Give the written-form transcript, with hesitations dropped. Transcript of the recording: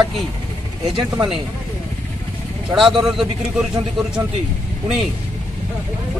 କି ଏଜେଣ୍ଟ ମାନେ ଚଢ଼ା ଦରରେ ତ ବିକ୍ରି କରୁଛନ୍ତି, ପୁଣି।